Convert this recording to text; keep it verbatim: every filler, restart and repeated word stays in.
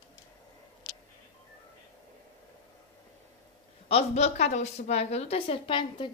Ho sbloccato questo paracadute serpente.